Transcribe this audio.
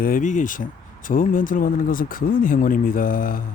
내비게이션. 좋은 멘토를 만나는 것은 큰 행운입니다.